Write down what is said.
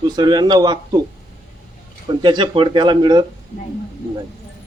तो सर्वांना वागतो, पण त्याचे फळ त्याला मिळत नाही.